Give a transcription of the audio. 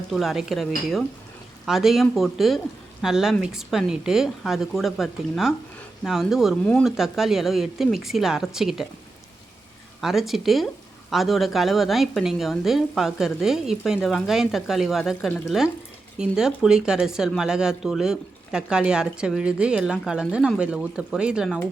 தூள் அரைக்கிற வீடியோ. அதையும் போட்டு நல்லா மிக்ஸ் பண்ணிவிட்டு அது கூட பார்த்திங்கன்னா நான் வந்து ஒரு 3 தக்காளி அளவு எடுத்து மிக்சியில் அரைச்சிக்கிட்டேன். அரைச்சிட்டு அதோட கலவை தான் இப்போ நீங்கள் வந்து பார்க்குறது. இப்போ இந்த வெங்காயம் தக்காளி வதக்கினதில் இந்த புளிக்கரைசல், மிளகாத்தூள், தக்காளி அரைச்ச விழுது எல்லாம் கலந்து நம்ம இதில் ஊற்ற போகிறோம். இதில் நான்